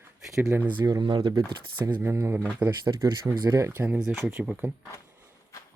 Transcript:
Fikirlerinizi yorumlarda belirtirseniz memnun olurum arkadaşlar. Görüşmek üzere. Kendinize çok iyi bakın.